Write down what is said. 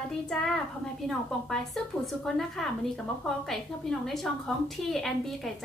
วัสดีจ้าพ่อแม่พี่น้องป้องปายสู่ผู้สู่คนนะคะ มื้อนี้ก็มาพ้อไก่คือพี่น้องในช่องของ T&B ไก่จ